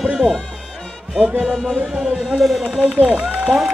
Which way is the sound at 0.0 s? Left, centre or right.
Centre.